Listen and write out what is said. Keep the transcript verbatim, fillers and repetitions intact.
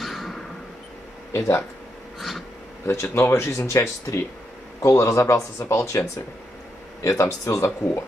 Итак, значит, новая жизнь, часть три. Кол разобрался с ополченцами и отомстил за Куо.